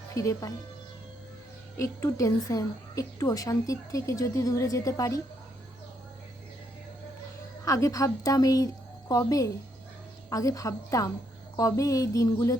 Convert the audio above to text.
ফিরে পাই। একটু টেনশন, একটু অশান্তির থেকে যদি দূরে যেতে পারি। আগে ভাবতাম কবে এই দিনগুলো।